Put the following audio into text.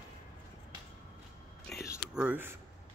Here's the roof.